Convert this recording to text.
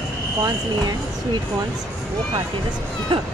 Corns लिए हैं, sweet corns, वो खा के जस्ट।